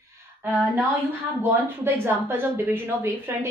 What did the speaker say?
Now you have gone through the examples of division of wavefront.